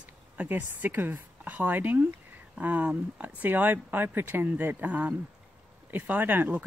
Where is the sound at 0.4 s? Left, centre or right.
Right.